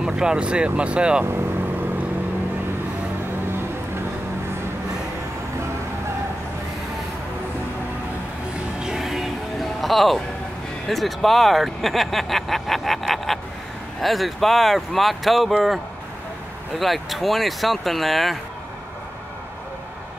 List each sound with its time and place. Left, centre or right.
0.0 s speech: centre
1.2 s vehicle: right
8.8 s music: centre
10.9 s speech: centre